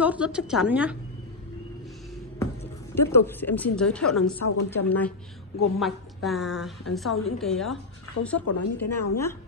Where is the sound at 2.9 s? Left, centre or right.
Centre.